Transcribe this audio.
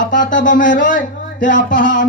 आपा ता बमेहरोय ते आपा।